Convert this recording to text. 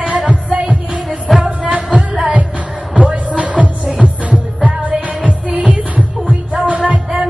That I'm saying is girls never like boys who come chasing without any fees. We don't like them.